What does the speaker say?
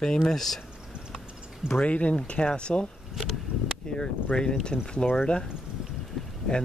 Famous Braden Castle here in Bradenton, Florida. And